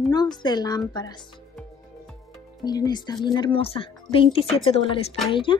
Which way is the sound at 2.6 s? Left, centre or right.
Centre.